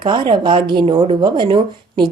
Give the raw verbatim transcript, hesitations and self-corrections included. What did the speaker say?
ಪ್ರಕಾರವಾಗಿ ನೋಡುವವನು.